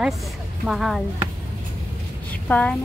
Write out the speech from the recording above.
Mahal. Spanish.